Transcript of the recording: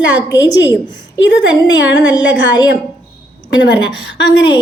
മനസ്സിലാക്കുകയും ചെയ്യും. ഇത് തന്നെയാണ് നല്ല കാര്യം എന്ന് പറഞ്ഞാൽ. അങ്ങനെ.